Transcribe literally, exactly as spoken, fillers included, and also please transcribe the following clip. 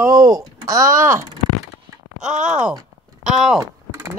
Oh, ah, oh, ow.